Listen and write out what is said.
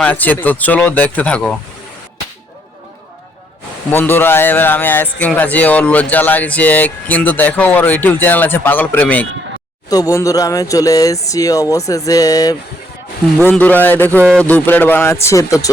আছে, তো চলো দেখতে থাকো। বন্ধুরা, এবার আমি আইসক্রিম খাচ্ছি, ওর লজ্জা লাগছে, কিন্তু দেখো ওর ইউটিউব চ্যানেল আছে পাগল প্রেমিক। তো বন্ধুরা, আমি চলে এসেছি অবশেষে। বন্ধুরা, এই দেখো দু প্লেট বানাচ্ছে। তো।